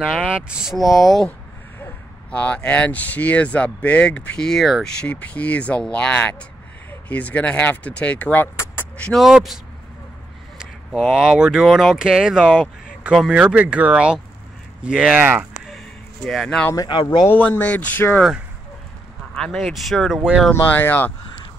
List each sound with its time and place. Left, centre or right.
0.0 s speech: centre
0.5 s speech: centre
2.3 s speech: centre
5.0 s speech: centre
9.1 s speech: centre
10.6 s speech: centre
15.5 s a sound: centre
16.3 s speech: centre
16.7 s speech: left
17.3 s speech: left
19.3 s speech: centre
20.6 s speech: left